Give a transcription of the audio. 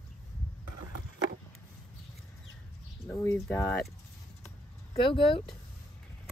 We've got Go-Goat.